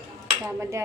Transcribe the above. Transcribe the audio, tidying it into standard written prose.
त्यामध्ये.